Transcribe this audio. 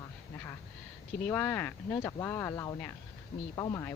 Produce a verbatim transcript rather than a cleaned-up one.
นะคะ ทีนี้ว่าเนื่องจากว่าเราเนี่ยมีเป้าหมาย